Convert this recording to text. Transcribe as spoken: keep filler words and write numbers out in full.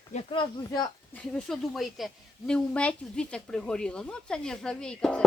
Якраз, друзі, ви що думаєте, не уметів, дивіться, як пригоріло. Ну, це нержавейка, це.